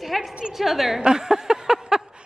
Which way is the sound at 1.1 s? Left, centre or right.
Centre.